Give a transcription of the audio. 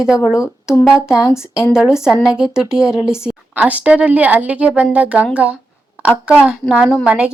ತುಂಬಾ thanks ಎಂದಳು ಸಣ್ಣಗೆ ತುಟಿಯರಳಿಸಿ. ಅಷ್ಟರಲ್ಲಿ ಅಲ್ಲಿಗೆ ಬಂದ ಗಂಗಾ, ಅಕ್ಕ ನಾನು ಮನೆಗೆ.